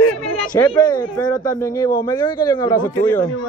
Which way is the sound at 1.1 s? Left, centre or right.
Centre.